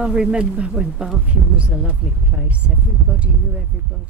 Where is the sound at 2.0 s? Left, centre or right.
Right.